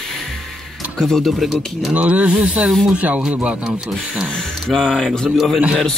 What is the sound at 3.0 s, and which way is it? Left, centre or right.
Speech, right.